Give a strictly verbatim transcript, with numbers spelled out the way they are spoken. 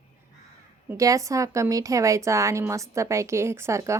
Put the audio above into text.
Gas हा कमी ठेवायचा आणि मस्तपैकी एकसारखं.